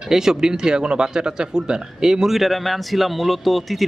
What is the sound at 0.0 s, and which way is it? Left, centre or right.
Speech, centre.